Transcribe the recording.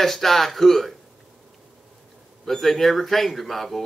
I could. But they never came to my voice.